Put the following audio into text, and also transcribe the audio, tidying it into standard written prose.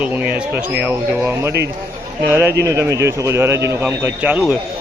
ગુણી આસપાસની આવક જોવા મળી છે. અને હરાજીનું તમે જોઈ શકો છો, હરાજીનું કામકાજ ચાલુ છે.